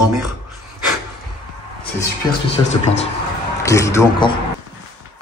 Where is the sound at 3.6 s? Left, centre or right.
Centre.